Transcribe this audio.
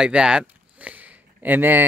Like that. And then